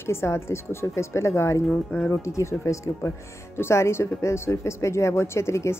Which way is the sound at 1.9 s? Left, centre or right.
Left.